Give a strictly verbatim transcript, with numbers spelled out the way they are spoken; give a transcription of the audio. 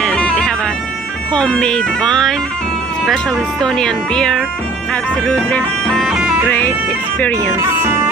And they have a homemade wine, special Estonian beer. Absolutely great experience.